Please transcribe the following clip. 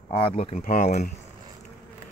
Odd looking pollen.